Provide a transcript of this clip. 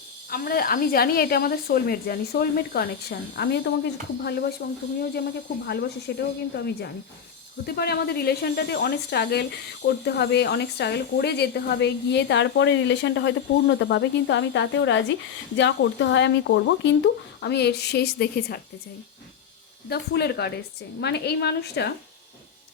আমি জানি এটা আমাদের সোলমেট জানি, সোলমেট কানেকশান। আমিও তোমাকে খুব ভালোবাসি এবং তুমিও যে আমাকে খুব ভালোবাসো সেটাও কিন্তু আমি জানি। হতে পারে আমাদের রিলেশনটাতে অনেক স্ট্রাগল করতে হবে, অনেক স্ট্রাগল করে যেতে হবে, গিয়ে তারপরে রিলেশনটা হয়তো পূর্ণতা পাবে, কিন্তু আমি তাতেও রাজি, যা করতে হয় আমি করব, কিন্তু আমি এর শেষ দেখে ছাড়তে চাই। দ্য ফুলের কার্ড এসছে, মানে এই মানুষটা।